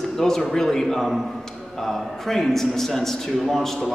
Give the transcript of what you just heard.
Those are really cranes, in a sense, to launch the